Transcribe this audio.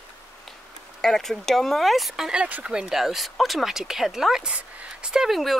Electric door mirrors and electric windows, automatic headlights, steering wheel